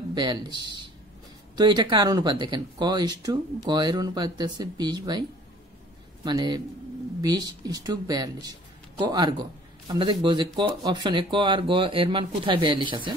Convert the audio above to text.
42। তো এটা কার অনুপাত দেখেন, ক is to গ এর অনুপাত আছে 20 বাই মানে 20 is to 42। ক আর গ আমরা দেখবো যে ক অপশনে ক আর গ এর মান কোথায় 42 আছে।